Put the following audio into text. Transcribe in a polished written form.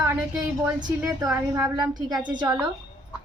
অনেকেই বলছিলে, তো আমি ভাবলাম ঠিক আছে চলো।